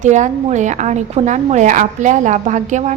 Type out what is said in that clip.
तिळांमुळे आणि खुणांमुळे आपल्याला भाग्यवान.